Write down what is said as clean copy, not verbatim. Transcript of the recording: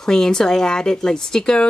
Plain, so I added like sticker.